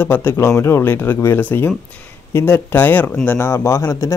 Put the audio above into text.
10 kilometre ஒரு லிட்டருக்கு வேலை செய்யும். இந்த டயர், இந்த வாகனத்தின்.